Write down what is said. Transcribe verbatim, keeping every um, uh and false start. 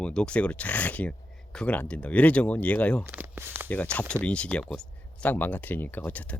녹색으로 쫙 그건 안 된다. 외래종은 얘가요, 얘가 잡초로 인식이갖고 싹 망가뜨리니까 어쨌든.